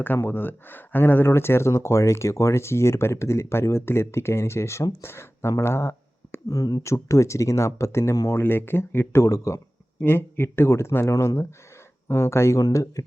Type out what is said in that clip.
ചേർക്കാൻ പോകുന്നത്. അങ്ങനെ അതിലൂടെ ചേർത്തൊന്ന് കുഴയ്ക്കുക. കുഴച്ച് ഈ ഒരു പരുവത്തിലെത്തിക്കഴിഞ്ഞ ശേഷം നമ്മളാ ചുട്ട് വെച്ചിരിക്കുന്ന അപ്പത്തിന്റെ മുകളിലേക്ക് ഇട്ട് കൊടുക്കുക. ഇട്ട് കൊടുത്ത് നല്ലോണം ഒന്ന് കൈ കൊണ്ട്.